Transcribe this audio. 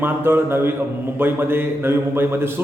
विमानतळ नवी मुंबईमध्ये सुरू.